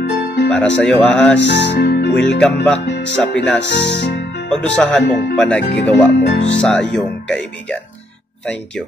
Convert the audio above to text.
Para sa iyo, ahas, welcome back sa Pinas. Pagdusahan mong panagagawa mo sa iyong kaibigan. Thank you.